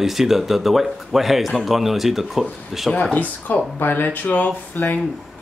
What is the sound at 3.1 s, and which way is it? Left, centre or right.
Speech, left.